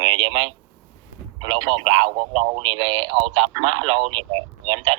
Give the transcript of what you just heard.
ใช่ไหม เราก็กล่าวของเรานี่แหละเอาธรรมะเรานี่แหละเหมือนท่าน